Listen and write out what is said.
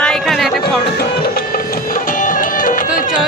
এখানে একটা ফটো তুলবো। তো চল।